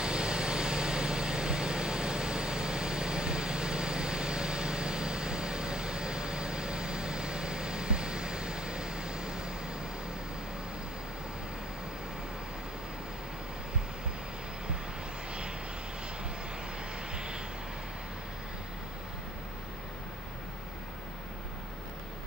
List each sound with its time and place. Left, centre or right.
0.0 s vehicle: right
17.1 s vehicle: right